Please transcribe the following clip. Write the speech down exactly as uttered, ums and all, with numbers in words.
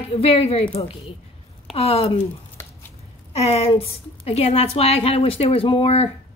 Very, very pokey. Um, and again, that's why I kind of wish there was more.